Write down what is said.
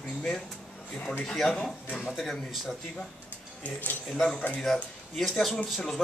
Primer colegiado de materia administrativa en la localidad. Y este asunto se los va